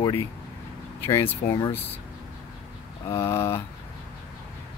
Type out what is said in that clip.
40 Transformers.